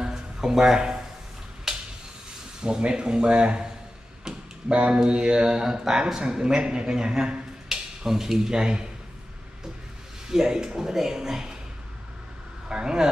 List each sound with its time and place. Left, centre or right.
0.0 s a sound: centre
2.6 s speech: right
10.2 s speech: centre
12.6 s speech: centre